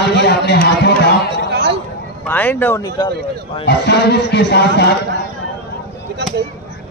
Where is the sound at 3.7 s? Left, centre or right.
Left.